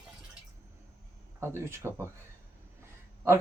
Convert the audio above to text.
Hadi 3 kapak.